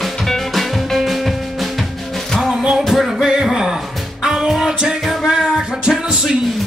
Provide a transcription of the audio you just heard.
Come on, pretty baby, I wanna take you back to Tennessee.